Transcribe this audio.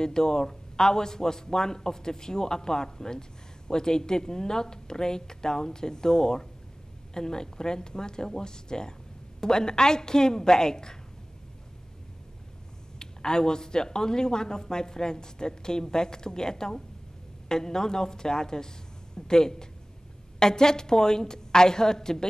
The door. Ours was one of the few apartments where they did not break down the door, and my grandmother was there. When I came back, I was the only one of my friends that came back to ghetto, and none of the others did. At that point, I heard the big